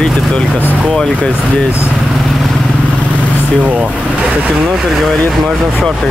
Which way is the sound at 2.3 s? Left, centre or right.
Centre.